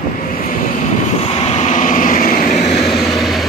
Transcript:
(no speech)